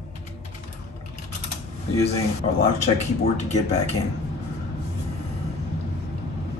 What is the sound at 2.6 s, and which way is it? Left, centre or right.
Speech, left.